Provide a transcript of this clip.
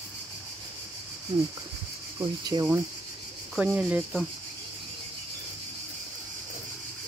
Qui c'è un coniglietto.